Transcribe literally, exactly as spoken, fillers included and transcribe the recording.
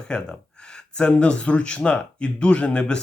Шахедам. Це незручна і дуже небезпечна.